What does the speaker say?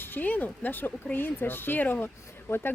Мужчину, нашого українця щирого. Отак.